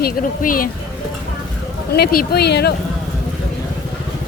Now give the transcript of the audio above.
ผีกระดูกปี ตรงนี้ผีปุ้ยนะลูก